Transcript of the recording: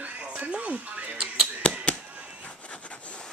Come on.